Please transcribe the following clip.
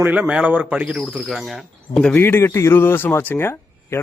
மேலே ஒர்க் படிக்கட்டு கொடுத்துருக்காங்க. இந்த வீடு கட்டி 20 வருஷம் ஆச்சுங்க.